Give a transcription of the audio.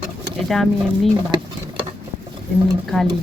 এটা আমি এমনিই ভাজছি, এমনি খালি।